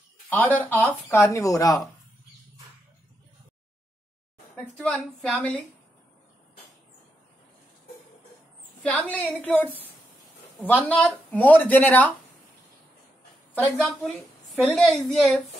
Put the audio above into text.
Order of Carnivora. Next one, family. Family includes one or more genera. For example, Felidae is a